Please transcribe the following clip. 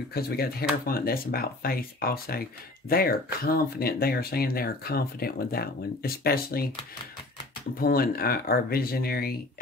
Because we got the Hierophant, that's about faith also. They are confident. They are saying they are confident with that one, especially pulling our visionary.